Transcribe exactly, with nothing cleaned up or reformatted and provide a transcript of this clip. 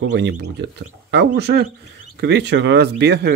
Не будет. А уже к вечеру разбегаются.